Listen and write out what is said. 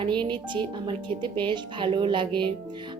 বানিয়ে নিচ্ছি, আমার খেতে বেশ ভালো লাগে।